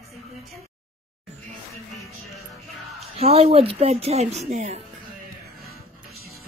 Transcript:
Hollywood's Bedtime Snack.